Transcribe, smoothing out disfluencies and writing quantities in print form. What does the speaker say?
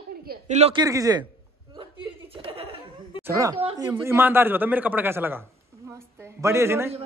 ये लोग किर कीजिए। सपना, ईमानदारी से बता, मेरे कपड़ा कैसा लगा? मस्त है। बढ़िया सी ना?